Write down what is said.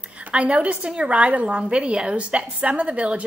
I noticed in your ride-along videos that some of the villages